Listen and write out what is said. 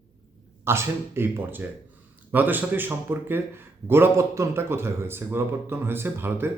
আসেন এই পর্যায়ে। ভারতের সাথে সম্পর্কের গোড়াপত্তনটা কোথায় হয়েছে? গোড়াপত্তন হয়েছে ভারতের।